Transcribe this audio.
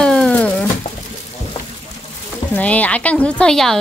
Này, ai căng thứ thôi giờ.